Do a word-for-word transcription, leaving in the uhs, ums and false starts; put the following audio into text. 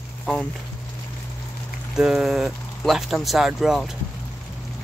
On the left hand side road.